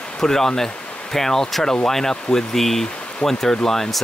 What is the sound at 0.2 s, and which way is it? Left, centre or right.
Speech, centre.